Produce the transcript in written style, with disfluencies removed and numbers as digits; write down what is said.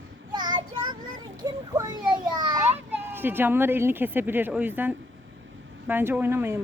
Ya camları kim koyuyor ya? Evet. İşte camlar elini kesebilir. O yüzden bence oynamayın.